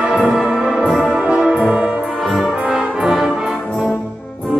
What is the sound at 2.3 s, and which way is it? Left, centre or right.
Brass instrument, centre.